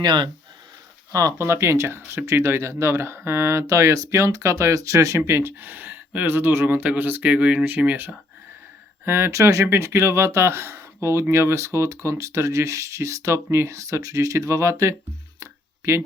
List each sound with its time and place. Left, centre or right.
1.4 s speech: right
5.5 s speech: right
9.0 s speech: right
15.4 s a sound: right